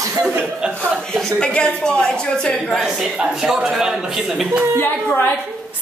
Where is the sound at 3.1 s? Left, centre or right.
Centre.